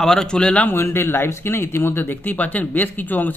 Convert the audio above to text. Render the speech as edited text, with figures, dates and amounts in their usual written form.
আবারও চলে এলাম উইন্ডের লাইভ স্ক্রিনে। ইতিমধ্যে দেখতেই পাচ্ছেন বেশ কিছু অংশে।